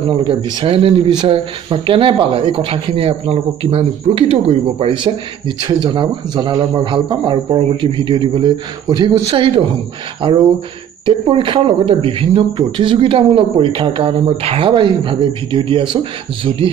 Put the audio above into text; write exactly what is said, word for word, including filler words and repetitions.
আপোনালোকে বিচাৰে নে নিবিচাৰে বা কেনে পালে, এই কথাখিনিয়ে আপোনালোকক কিমান উপকৃত কৰিব পাৰিছে নিশ্চয় জনাব। জনালে মই ভাল পাম আৰু পৰৱৰ্তী ভিডিঅ' দিবলৈ অধিক উৎসাহিত হ'ম। আৰু টেট পৰীক্ষাৰ লগতে বিভিন্ন প্ৰতিযোগিতামূলক পৰীক্ষাৰ কাৰণে মই ধাৰাবাহিকভাৱে ভিডিঅ' দি আছোঁ। যদি।